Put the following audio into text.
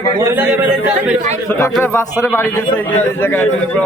ছোট একটা বাচ্চারে বাড়ি দিয়েছে এই জায়গায়।